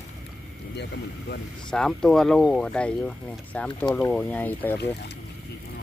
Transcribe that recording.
เดียวกันหมดตัว สามตัวโลได้อยู่นี่ สามตัวโลใหญ่เติบอยู่